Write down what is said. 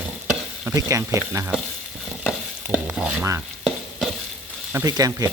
น้ำพริกแกงเผ็ดนะครับ โอ้โหหอมมาก น้ำพริกแกงเผ็ด